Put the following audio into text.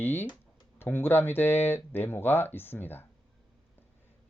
2. 동그라미 대 네모가 있습니다.